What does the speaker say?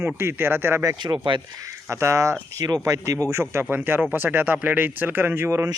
मोठी 13-13 बॅगची रोपं आहेत. आता ही रोपं आहेत ती बघू शकतो आपण. त्या रोपासाठी आता आपल्याकडे इचलकरंजीवरून.